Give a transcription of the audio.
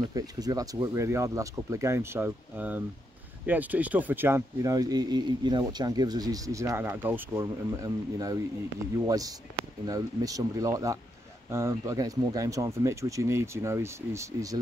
The pitch because we've had to work really hard the last couple of games. So yeah, it's tough for Chan. You know what Chan gives us. He's an out and out goal scorer, and you always miss somebody like that. But again, it's more game time for Mitch, which he needs. You know, he's a